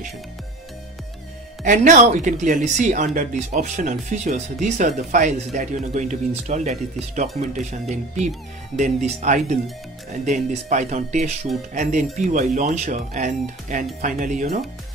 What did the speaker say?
And now you can clearly see under these optional features, these are the files that you're going to be installed, that is this documentation, then pip, then this idle, and then this Python test suite, and then PyLauncher, and finally, you know,